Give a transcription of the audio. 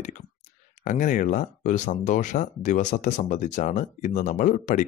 അങ്ങനെയുള്ള ഒരു സന്തോഷ ദിവസത്തെ സംബന്ധിച്ചാണ് ഇന്ന് നമ്മൾ പഠിക്കുന്നത്.